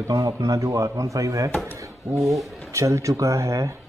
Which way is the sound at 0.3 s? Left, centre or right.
Right.